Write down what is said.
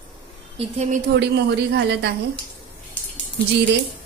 इथे मी थोडी मोहरी घालत आहे, जिरे.